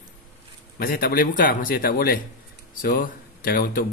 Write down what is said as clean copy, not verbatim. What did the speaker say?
Masih tak boleh buka, masih tak boleh. So, cara untuk